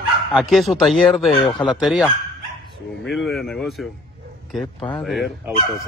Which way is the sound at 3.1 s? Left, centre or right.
Centre.